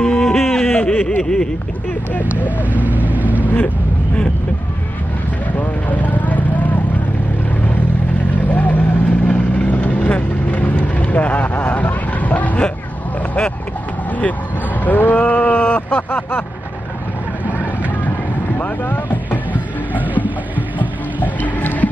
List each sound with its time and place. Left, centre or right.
0.0 s a sound: centre
2.7 s speech: right
3.4 s speech: left
5.6 s vehicle: left
8.5 s vehicle: left
14.9 s a sound: left
18.6 s vehicle: left
20.8 s music: left